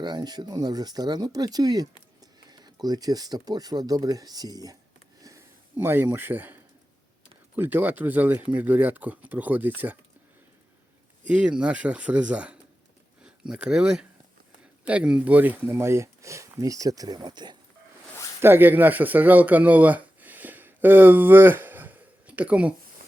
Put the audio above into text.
Раніше, ну, вона вже стара, ну працює. Коли чиста почва, добре сіє. Маємо ще культиватор взяли, міждурядку проходиться. І наша фреза. Накрили. Так на дворі немає місця тримати. Так як наша сажалка нова в такому.